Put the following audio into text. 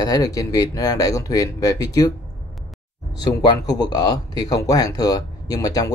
Thấy được trên vịt nó đang đẩy con thuyền về phía trước. Xung quanh khu vực ở thì không có hàng thừa, nhưng mà trong.